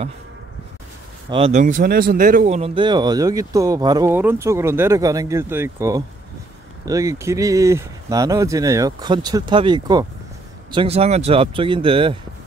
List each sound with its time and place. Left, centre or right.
1.3 s speech: right